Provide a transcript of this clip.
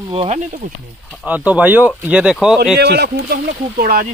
वो है, नहीं तो कुछ नहीं। तो भाइयों ये देखो, और ये वाला खूंट तो हमने खूब तोड़ा जी।